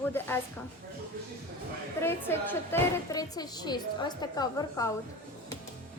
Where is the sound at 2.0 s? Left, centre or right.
Centre.